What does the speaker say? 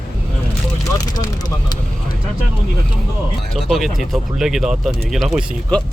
네. 유아틱한 그 맛 나잖아요. 아, 짜짜로니가 좀 더 짜파게티 더 블랙이 나왔다는 얘기를 하고 있으니까.